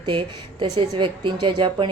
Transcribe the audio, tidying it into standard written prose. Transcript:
तसेच व्यक्तींच्या ज्या पण.